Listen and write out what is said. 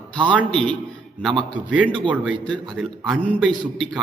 தாண்டி நமக்கு வேண்டுகோள் வைத்து அதில் அன்பை சுட்டி.